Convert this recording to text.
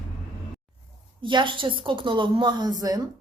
Я ще скокнула в магазин.